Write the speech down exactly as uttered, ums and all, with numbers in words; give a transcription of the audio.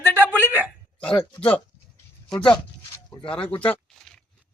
డబ్బులు ఇవే. సరే, కూర్చో కూర్చో కూర్చోరా, కూర్చో.